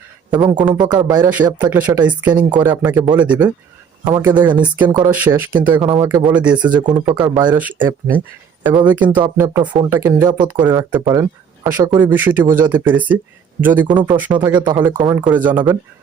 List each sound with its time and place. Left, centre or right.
0.4 s speech: centre